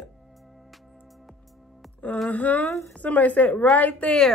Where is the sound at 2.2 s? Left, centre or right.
Left.